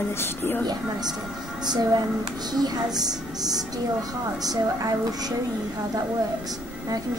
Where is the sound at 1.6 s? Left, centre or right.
Right.